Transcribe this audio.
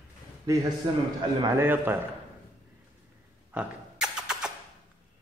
لي هسه ما متعلم علي الطير. هاك.